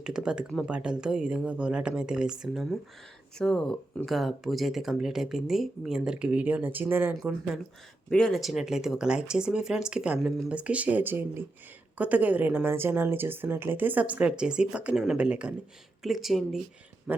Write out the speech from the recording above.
బతుకమ్మ పాటలతో ఈ విధంగా కోలాటం అయితే వేస్తున్నాము. సో ఇంకా పూజ అయితే కంప్లీట్ అయిపోయింది. మీ అందరికీ వీడియో నచ్చిందని అనుకుంటున్నాను. వీడియో నచ్చినట్లయితే ఒక లైక్ చేసి మీ ఫ్రెండ్స్కి, ఫ్యామిలీ మెంబర్స్కి షేర్ చేయండి. కొత్తగా ఎవరైనా మన ఛానల్ని చూస్తున్నట్లయితే సబ్స్క్రైబ్ చేసి పక్కనే ఉన్న బెల్ ఐకాన్ని క్లిక్ చేయండి.